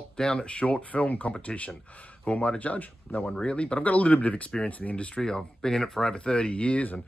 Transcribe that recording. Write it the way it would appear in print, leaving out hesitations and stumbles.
Lockdown Short Film Competition. Who am I to judge? No one really, but I've got a little bit of experience in the industry. I've been in it for over 30 years and